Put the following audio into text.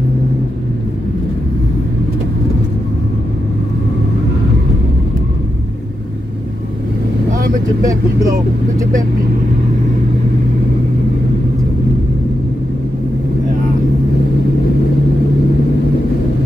Ah, met je Bempie bro, met je Bempie. Ja.